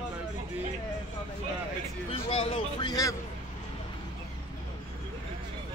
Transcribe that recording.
Free Rollo, free heaven.